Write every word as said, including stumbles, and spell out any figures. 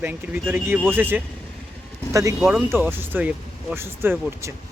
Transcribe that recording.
ব্যাংকের ভিতরে গিয়ে বসেছে। অত্যাধিক গরম তো, অসুস্থ হয়ে অসুস্থ হয়ে পড়ছে।